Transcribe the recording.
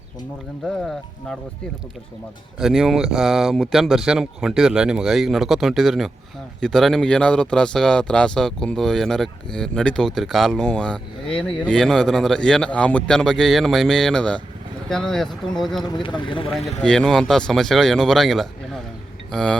ಹುನ್ನೂರದಿಂದ ನಾಡು ಬಸ್ತಿ ಇದಕ್ಕೆ ಹೋಗ್ತಾರೆ ಸೋಮವಾರ. ನೀವು ಮುತ್ಯಾನ ದರ್ಶನ ಹೊಂಟಿದ್ರಲ್ಲ, ನಿಮಗೆ ಈಗ ನಡ್ಕೋತ ಹೊಂಟಿದ್ರಿ ನೀವು. ಈ ಥರ ನಿಮ್ಗೆ ಏನಾದರೂ ತ್ರಾಸ ಕುಂದು ಏನಾರ ನಡೀತ ಹೋಗ್ತೀರಿ, ಕಾಲು ನೋವು? ಏನು ಏನು. ಏನು ಅದನ್ನಂದ್ರೆ ಏನು ಆ ಮುತ್ಯಾನ ಬಗ್ಗೆ ಏನು ಮಹಿಮೆ ಏನದ? ಮುತ್ಯಾನ ಹೆಸರು ತೊಗೊಂಡು ಹೋದ್ವಿ ಅಂದ್ರೆ ಮುಗೀತು, ನಮ್ಗೆ ಏನೂ ಬರಂಗಿಲ್ಲ. ಏನೂ ಅಂತ ಸಮಸ್ಯೆಗಳು ಏನೂ ಬರಂಗಿಲ್ಲ. ಏನೂ ಆಗಂಗಿಲ್ಲ.